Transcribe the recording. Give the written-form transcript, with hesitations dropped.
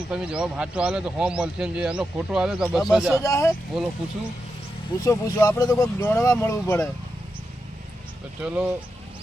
તમે જવાબ સાચો આલે તો 100 મળશે ને જો એનો ખોટો આલે તો 200 200 જાહે. બોલો, પૂછું? પૂછો પૂછો, આપણે તો કોઈક જાણવા મળવું પડે. તો ચલો.